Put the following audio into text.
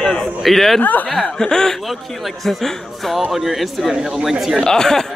You did? Yeah. Low key, like, saw on your Instagram you have a link to your.